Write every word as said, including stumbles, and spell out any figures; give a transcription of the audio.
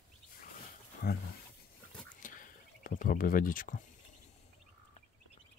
А ну. Попробуй водичку.